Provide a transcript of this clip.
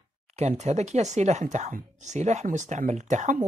كانت هذاك هي السلاح نتاعهم، السلاح المستعمل تاعهم.